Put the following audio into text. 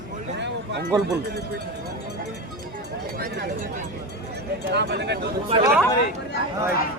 Ongole bull.